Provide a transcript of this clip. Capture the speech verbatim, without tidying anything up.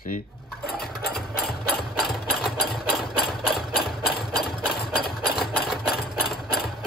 See?